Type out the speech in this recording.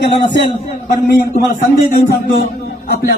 केला नसेल, पण मी तुम्हाला संदेश देऊन सांगतो आपल्या.